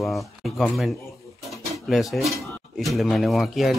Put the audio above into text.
वहाँ government place है, इसलिए मैंने वहाँ किया।